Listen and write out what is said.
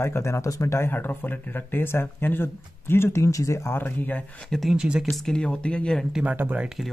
कर देना, तो इसमें डाईहाइड्रोफोलेट रिडक्टेस है। यानी जो ये जो तीन चीजें आ रही है, ये तीन चीजें किसके लिए होती है, ये एंटी मेटाबोलाइट के लिए।